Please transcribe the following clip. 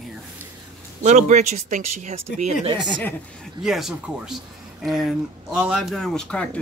Here. Little Britches thinks she has to be in this. Yes, of course. And all I've done was crack the